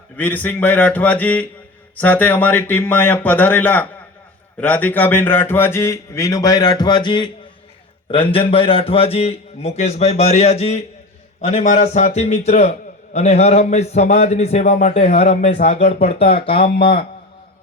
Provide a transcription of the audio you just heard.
વીરસિંહભાઈ રાઠવાજી સાથે અમારી ટીમમાં અહીંયા પધારેલા રાધિકાબેન રાઠવાજી, વિનુભાઈ રાઠવાજી, રંજનભાઈ રાઠવાજી, મુકેશભાઈ બારિયાજી અને મારા સાથી મિત્ર અને હર હંમેશ સમાજની સેવા માટે હર હંમેશ આગળ પડતા કામમાં.